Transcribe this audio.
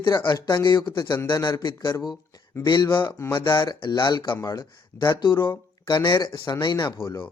અષ્ટાંગયુક્ત ચંદન અર્પિત કરવું. બિલ્વ, મદાર, લાલ કમળ, ધતુરો, કનેર, સનઈના ફૂલો.